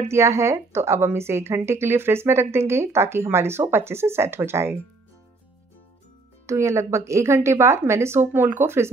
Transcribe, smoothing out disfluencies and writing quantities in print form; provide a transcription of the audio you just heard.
दिया है। तो अब हम इसे 1 घंटे के लिए फ्रिज में रख देंगे ताकि हमारी सोप अच्छे से सेट हो जाए। तो ये लगभग 1 घंटे बाद मैंने सोप मोल्ड को फ्रिज।